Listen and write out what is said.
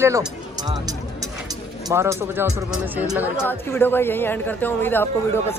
ले लो। 1250 रुपये में सेल लग रही है। आज की वीडियो का यही एंड करते हैं। उम्मीद है आपको वीडियो पसंद।